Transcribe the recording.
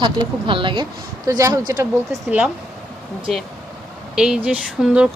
থাকলে খুব ভালো লাগে। তো যাই হোক, যেটা বলতেছিলাম যে এই যে সুন্দর।